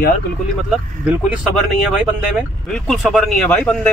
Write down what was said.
यार, बिल्कुल ही मतलब बिल्कुल ही सब्र नहीं है भाई बंदे में, बिल्कुल सब्र नहीं है भाई बंदे।